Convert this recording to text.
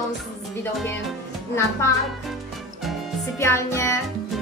Z widokiem na park, sypialnię.